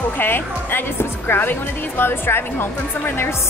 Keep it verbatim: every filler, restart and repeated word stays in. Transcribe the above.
Okay? And I just was grabbing one of these while I was driving home from somewhere, and they were